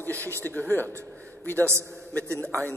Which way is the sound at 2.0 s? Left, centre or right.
Left.